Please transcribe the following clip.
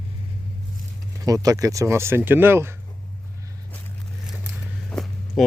Ось таке це у нас Сентінел.